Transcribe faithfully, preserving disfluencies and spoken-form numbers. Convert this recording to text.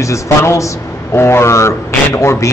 Uses funnels or and or beams.